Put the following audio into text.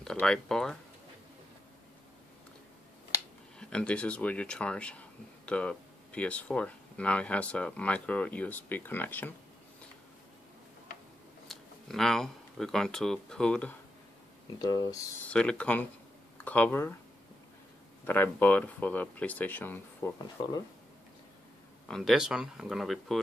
The light bar, and this is where you charge the PS4. Now it has a micro USB connection. Now we're going to put the silicone cover that I bought for the PlayStation 4 controller. On this one, I'm going to be